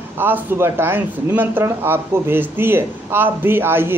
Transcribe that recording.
आज सुबह टाइम्स निमंत्रण आपको भेजती है, आप भी आइए।